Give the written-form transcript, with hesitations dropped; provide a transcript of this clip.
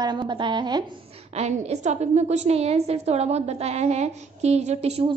बारे में बताया है। एंड इस टॉपिक में कुछ नहीं है, सिर्फ थोड़ा बहुत बताया है कि जो टिश्यूज़।